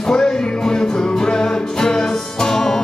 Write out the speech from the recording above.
Waiting with a red dress on.